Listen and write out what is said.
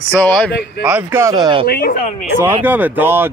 So I've got a dog.